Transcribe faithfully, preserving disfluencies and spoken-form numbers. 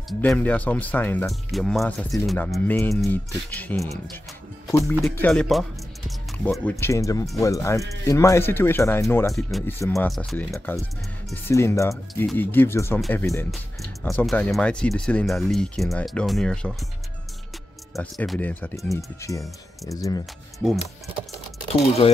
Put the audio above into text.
Them there are some sign that your master cylinder may need to change. It could be the caliper, but we change them. Well, I'm in my situation, I know that it, it's the master cylinder because the cylinder, it, it gives you some evidence. And sometimes you might see the cylinder leaking like down here, so that's evidence that it needs to change. You see me? Boom. Tools.